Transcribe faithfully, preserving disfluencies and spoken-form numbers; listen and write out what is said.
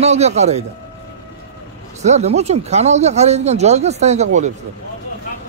Kanalga qaraydi. Sizlar nima uchun kanalga qaraydigan joyga stoyanka qilib olyapsizlar?